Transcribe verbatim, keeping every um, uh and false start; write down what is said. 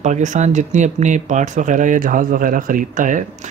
पाकिस्तान जितनी अपने पार्ट्स वगैरह या जहाज़ वगैरह ख़रीदता है।